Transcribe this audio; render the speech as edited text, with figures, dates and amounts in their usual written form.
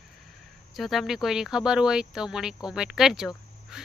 જો તમને કોઈની ખબર હોય તો મને કોમેન્ટ કરજો.